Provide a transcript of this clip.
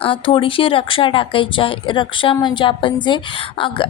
थोडीशी रक्षा टाकायची आहे. रक्षा म्हणजे आपण जे.